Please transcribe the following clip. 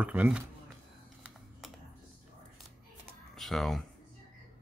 Workman. So.